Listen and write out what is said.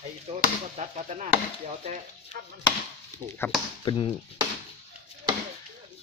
ไอ้ตัวที่เขาตัดพัฒนาเดี๋ยวแต่ขั้นมัน ครับเป็น